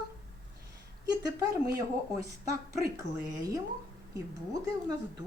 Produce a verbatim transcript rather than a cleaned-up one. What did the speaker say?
І тепер ми його ось так приклеїмо, і буде у нас.